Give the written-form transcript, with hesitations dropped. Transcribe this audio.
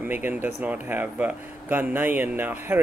Meghan does not have Ghanaian heritage.